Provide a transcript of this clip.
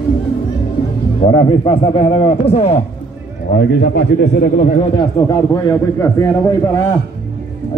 Bora vez passa a perna agora, só. Olha que já partiu descer pelo ferrão, desce tocado, boi, é o boi crescendo, boi pra lá.